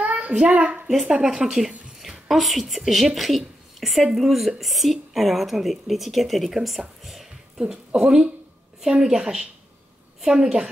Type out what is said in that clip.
Viens là, laisse papa tranquille. Ensuite, j'ai pris cette blouse-ci. Alors, attendez, l'étiquette, elle est comme ça. Donc, Romy, ferme le garage. Ferme le garage.